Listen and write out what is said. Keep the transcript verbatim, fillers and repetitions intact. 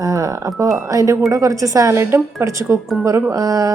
അപ്പോൾ അതിന്റെ കൂടെ കുറച്ച് സാലഡും കുറച്ച് കുക്കുംബറും.